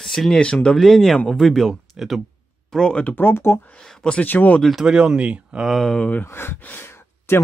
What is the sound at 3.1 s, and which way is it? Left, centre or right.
Speech, left.